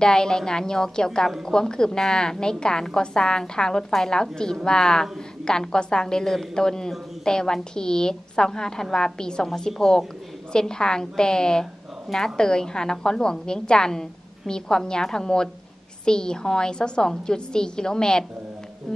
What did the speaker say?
ໄດ້ລາຍງານຫຍໍ້ກ່ຽວກັບຄວາມຄືບໜ້າໃນການກໍ່ສ້າງທາງລົດໄຟລາວ-ຈີນວ່າ ການກໍ່ສ້າງໄດ້ເລີ່ມຕົ້ນແຕ່ວັນທີ 25 ທັນວາ ປີ 2016 ເສັ້ນທາງແຕ່ນາເຕີຍຫານະຄອນຫຼວງວຽງຈັນ ມີຄວາມຍາວທັງໝົດ 422.4 ກິໂລແມັດ.